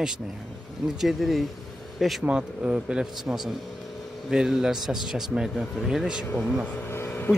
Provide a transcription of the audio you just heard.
Heç nə yəni. İndi gedirik, 5 manat belə çıxmasın verirlər səs kəsməkdən ötürü. Elə iş olmur axı. Bu.